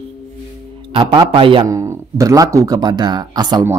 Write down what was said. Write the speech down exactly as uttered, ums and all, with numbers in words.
Apa-apa yang berlaku kepada asal.